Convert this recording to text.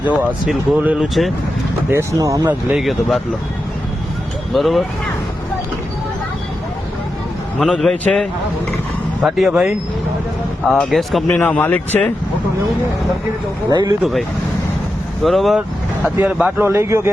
જો આ સીલ ખોલેલું છે ગેસનો, હમણાં જ લઈ ગયો તો બાટલો, બરોબર. મનોજભાઈ છે, ભાટિયાભાઈ, આ ગેસ કંપનીના માલિક છે. લઈ લીધું ભાઈ, બરોબર. અત્યારે બાટલો લઈ ગયો.